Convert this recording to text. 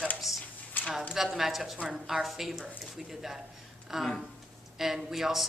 We thought the matchups were in our favor if we did that. And we also